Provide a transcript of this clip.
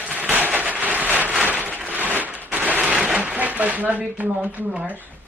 Tek başına büyük bir montum var.